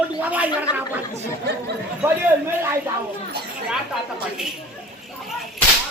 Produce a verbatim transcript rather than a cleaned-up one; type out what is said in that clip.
போட்டு உதவாய் கிடக்குறான் பாரு. வடிவேல் மாரி ஆயிட்டான். யார் தாத்தா பாட்டி?